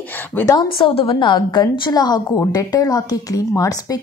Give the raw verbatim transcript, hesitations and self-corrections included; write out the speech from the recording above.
ವಿಧಾನಸೌಧವನ್ನ ಗಂಜಲ ಹಾಗೂ ಡೆಟಾಲ್ ಹಾಕಿ ಕ್ಲೀನ್ ಮಾಡಿಸಬೇಕು.